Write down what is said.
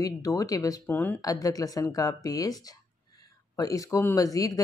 2 tablespoon अदरक लहसुन का पेस्ट और इसको मज़ीद।